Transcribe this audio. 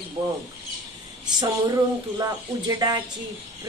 बघ, समोरून तुला उजेडाची.